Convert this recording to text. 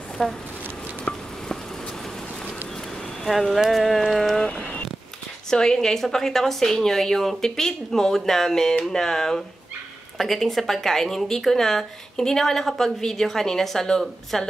Hello! So, ayun guys, papakita ko sa inyo yung tipid mode namin ng pagdating sa pagkain. Hindi na ako nakapag-video kanina sa loob.